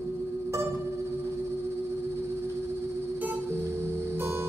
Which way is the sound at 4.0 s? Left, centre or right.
Right.